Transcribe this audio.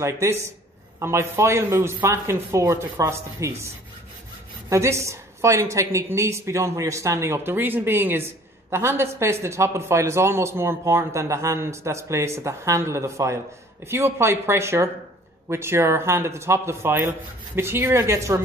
Like this, and my file moves back and forth across the piece. Now this filing technique needs to be done when you're standing up. The reason being is the hand that's placed at the top of the file is almost more important than the hand that's placed at the handle of the file. If you apply pressure with your hand at the top of the file, material gets removed.